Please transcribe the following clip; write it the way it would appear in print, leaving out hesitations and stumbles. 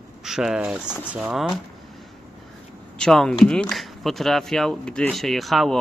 Przez co ciągnik potrafiał, gdy się jechało.